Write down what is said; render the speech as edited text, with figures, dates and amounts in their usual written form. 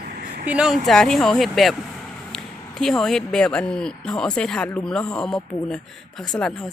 พี่น้องจ๋าที่เฮาเฮ็ดแบบ อันเฮาเอาใส่ถาดหลุมแล้วเฮาเอามาปลูกนะผักสลัดเฮา